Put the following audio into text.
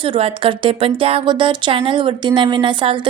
सुरुवात करते, पण त्या अगोदर चॅनलवरती नवीन असाल तर